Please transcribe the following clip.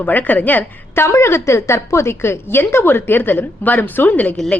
வழக்கறிஞர், தமிழகத்தில் தற்போதைக்கு எந்த ஒரு தேர்தலும் வரும் சூழ்நிலை இல்லை.